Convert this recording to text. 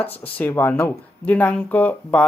सेवा 9 दिनांक.